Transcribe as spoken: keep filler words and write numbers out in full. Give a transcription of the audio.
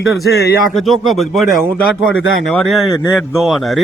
છે એ આખે ચોકઅપ જ પડે. હું દાંતવાડી થાય ને વારી આવી નેટ ધોવાના.